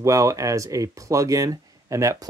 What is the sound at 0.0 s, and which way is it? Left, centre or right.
Speech, right.